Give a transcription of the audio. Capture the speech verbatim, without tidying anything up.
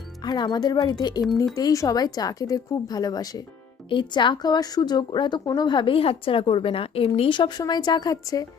আর আমাদের বাড়িতে এমনিতেই সবাই চা খেতে খুব ভালোবাসে। এই চা খাওয়ার সুযোগ ওরা তো কোনোভাবেই হাতছাড়া করবে না, এমনিই সব সময় চা খাচ্ছে।